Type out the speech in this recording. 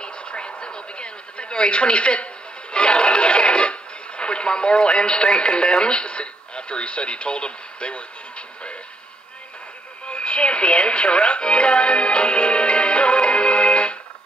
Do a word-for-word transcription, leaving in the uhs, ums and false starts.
Transit will begin with the February twenty-fifth. Which my moral instinct condemns. After he said he told them they were. Super Bowl champion Terrell.